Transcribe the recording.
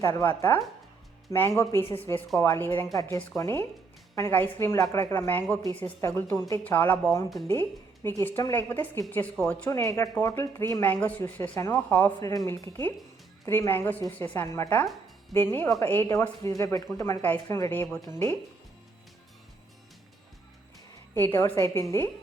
తర్వాత mango pieces వేసుకోవాలి. ఈ విధంగా కట్ చేసుకొని మనకి ఐస్ క్రీమ్లో అక్కడక్కడ మ్యాంగో పీసెస్ తగులుతూ ఉంటే చాలా బాగుంటుంది. మీకు ఇష్టం లేకపోతే స్కిప్ చేసుకోవచ్చు. నేను ఇక్కడ total 3 mangoes use చేశాను. హాఫ్ లీటర్ మిల్క్కి 3 మ్యాంగోస్ యూస్ చేశాను అనమాట. దీన్ని ఒక 8 అవర్స్ ఫ్రిడ్జ్లో పెట్టుకుంటే మనకి ice cream ready అయిపోతుంది. 8 అవర్స్ అయిపోయింది.